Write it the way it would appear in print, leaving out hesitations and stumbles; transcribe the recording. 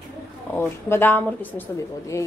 और बादाम और किशमिश तो भिगो दिए।